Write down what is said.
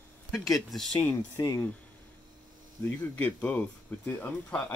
You could get the same thing. You could get both, but